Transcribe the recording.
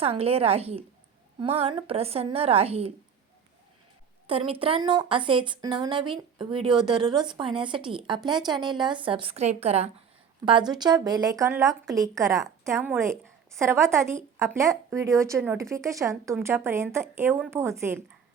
चांगले राहील, मन प्रसन्न राहील. तर मित्रांनो, असेच नवनवीन व्हिडिओ दररोज पाहण्यासाठी आपल्या चॅनेलला सबस्क्राईब करा, बाजूच्या बेल आयकॉनला क्लिक करा, त्यामुळे सर्वात आधी आपल्या व्हिडिओचे नोटिफिकेशन तुमच्यापर्यंत येऊन पोहोचेल.